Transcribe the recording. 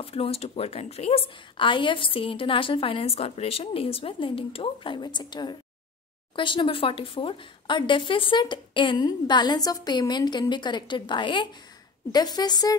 Loans to poor countries. IFC, International Finance Corporation, deals with lending to private sector. Question number 44. A deficit in balance of payment can be corrected by deficit.